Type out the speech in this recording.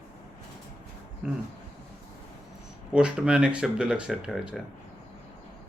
Postman एक शब्द लक्षात ठेवायचा आहे.